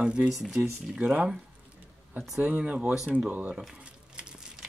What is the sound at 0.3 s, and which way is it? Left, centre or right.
Speech, centre.